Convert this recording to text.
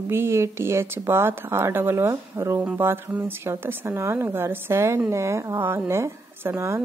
BATH bath, ROOM room, bathroom means क्या होता है? स्नान घर, स न आ न स्नान।